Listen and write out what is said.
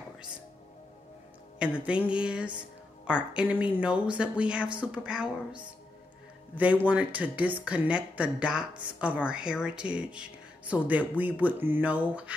And the thing is, our enemy knows that we have superpowers. They wanted to disconnect the dots of our heritage so that we wouldn't know.